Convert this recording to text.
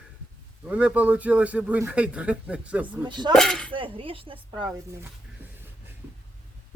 Воно вийшло буйне і дрібне все в кучі. Змішали все грішне з праведним.